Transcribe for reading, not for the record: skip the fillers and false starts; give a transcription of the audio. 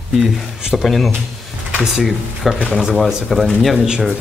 И чтоб они, ну, если, как это называется, когда они нервничают.